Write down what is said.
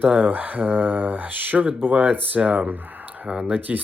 Вітаю. Що відбувається на тій